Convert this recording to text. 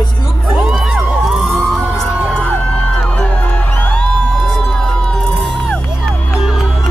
Irgendwie.